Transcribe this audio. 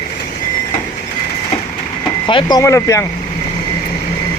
ถอยตรงไปรถเปียง